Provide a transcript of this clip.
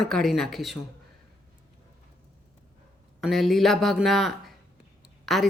કાઢી નાખીશું અને લીલા ભાગના આ.